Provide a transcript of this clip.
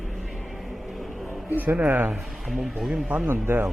전에 한번 보긴 봤는데.